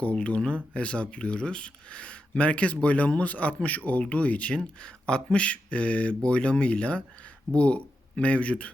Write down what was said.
Olduğunu hesaplıyoruz. Merkez boylamımız 60 olduğu için 60 boylamıyla bu mevcut.